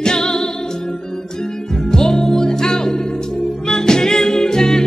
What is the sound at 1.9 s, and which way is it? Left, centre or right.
Music, left.